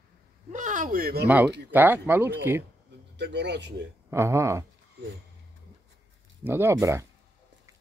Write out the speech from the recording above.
Mały, malutki. Mały, tak? Malutki? No, tegoroczny. Aha. No dobra.